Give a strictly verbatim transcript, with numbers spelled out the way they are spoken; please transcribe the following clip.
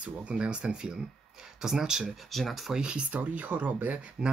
Oglądając ten film, to znaczy, że na twojej historii choroby na